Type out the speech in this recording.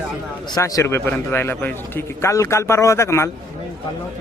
600 रुपयेपर्यंत जायला पाहिजे. ठीक आहे. काल परवा होता का माल?